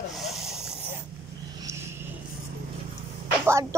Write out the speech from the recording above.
Pato.